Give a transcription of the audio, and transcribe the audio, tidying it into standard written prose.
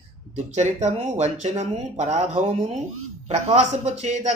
దుశ్చరితము, వంచనము, పరాభవమును ప్రకాశింప.